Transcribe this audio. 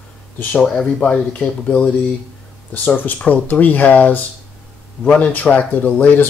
To show everybody the capability the Surface Pro 3 has running Traktor, the latest